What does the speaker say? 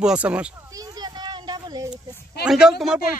আছে আমার। আঙ্কেল তোমার।